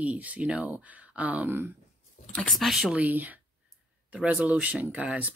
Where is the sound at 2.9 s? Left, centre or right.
Right.